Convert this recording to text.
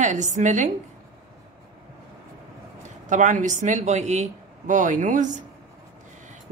ال smelling، طبعا we smell by إيه؟ By nose.